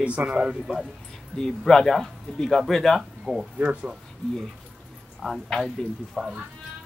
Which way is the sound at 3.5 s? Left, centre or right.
Right.